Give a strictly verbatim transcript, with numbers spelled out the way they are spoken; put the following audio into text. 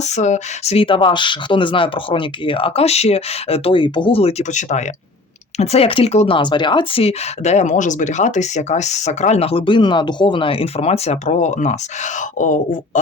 Свій та ваш. Хто не знає про хроніки Акаші, той погуглить і почитає. Це як тільки одна з варіацій, де може зберігатись якась сакральна, глибинна, духовна інформація про нас.